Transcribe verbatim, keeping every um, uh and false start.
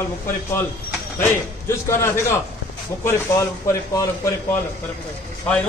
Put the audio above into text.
ముప్పై రూపాయలు. చూసుకోనా దిగో. ముప్పై రూపాయలు, ముప్పై రూపాయలు, ముప్పై రూపాయలు, ముప్పై రూపాయలు.